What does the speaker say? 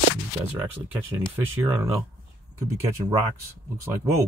These guys are actually catching any fish here. I don't know. Could be catching rocks. Looks like, whoa,